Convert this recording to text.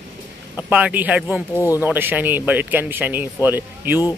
A party hat Wurmple, not a shiny, but it can be shiny for you.